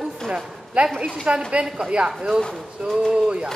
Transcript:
Oefenen. Blijf maar ietsjes aan de binnenkant. Ja, heel goed. Zo, ja.